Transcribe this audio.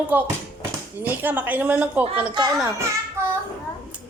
Coke. Hindi ka, makainom na ng Coke. Nagkaon na. Ako.